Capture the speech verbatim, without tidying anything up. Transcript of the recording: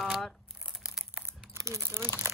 దీంతో.